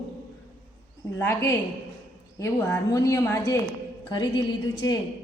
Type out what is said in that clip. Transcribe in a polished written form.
લાગે એવું હાર્મોનિયમ આજે ખરીદી લીધું છે.